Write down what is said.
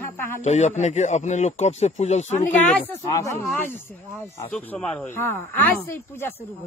तो ये अपने लोग कब से पूजल शुरू कर? आज से शुरू। आज से। हाँ, आज से ही पूजा शुरू।